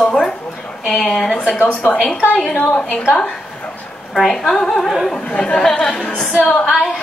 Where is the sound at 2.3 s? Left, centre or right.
Centre.